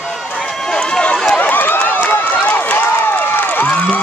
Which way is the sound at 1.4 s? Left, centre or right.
Left.